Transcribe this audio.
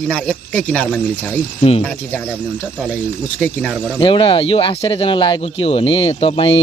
किनार एकै किनारमा मिल्छ है, माथि जाँदा पनि हुन्छ, तलै उसकै किनारबाट। एउटा यो आश्चर्यजनक लागेको के हो भने तपाईँ।